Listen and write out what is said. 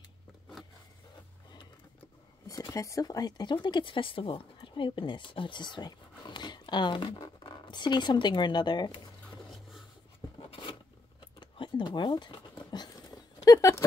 Is it festival? I don't think it's festival. How do I open this? Oh, it's this way. City something or another. What in the world?